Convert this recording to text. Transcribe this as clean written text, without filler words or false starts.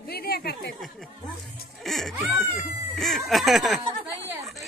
Video करते। सही है।